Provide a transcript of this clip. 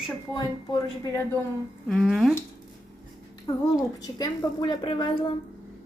Point поруч біля дому. Голубчики бабуля привезла.